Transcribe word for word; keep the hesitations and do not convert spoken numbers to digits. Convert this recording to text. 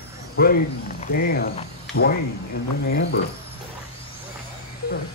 Braden, Dan, Dwayne, and then Amber.